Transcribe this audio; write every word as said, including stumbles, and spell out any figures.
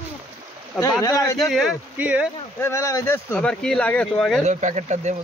কি কি আবার কি লাগে তোমাকে? প্যাকেটটা দেবো।